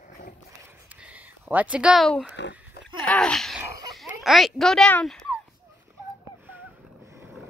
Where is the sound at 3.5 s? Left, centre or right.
Centre.